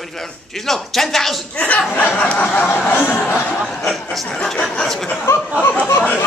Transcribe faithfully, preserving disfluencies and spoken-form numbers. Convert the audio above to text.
twenty-five hundred. She says, no, ten thousand. That's not a joke. That's what...